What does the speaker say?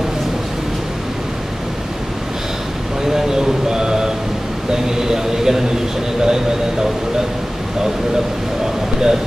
මම හිතන්නේ ඔව්, දැන් ඒ ගැන නිරීක්ෂණය කරයි. මම හිතන්නේ තවදුරටත් අපිට.